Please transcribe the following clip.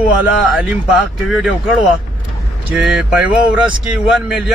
والا علیم په حق کې ویډیو کړو چې په یوه ورځ کې 1 میلیون.